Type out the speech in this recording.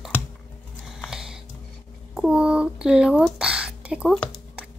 꾹 누르고 탁 대고.